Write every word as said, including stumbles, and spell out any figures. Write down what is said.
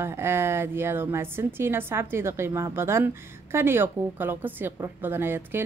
Aada iyo aada umahadsantihiin asxaabteyda qiimaha badan. Kan iyo kuwo kaloo kasii qurux badan ayaad ka.